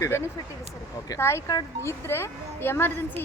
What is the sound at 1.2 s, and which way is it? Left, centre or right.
A woman's voice, left.